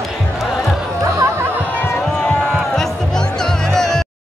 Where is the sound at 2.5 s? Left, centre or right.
Centre.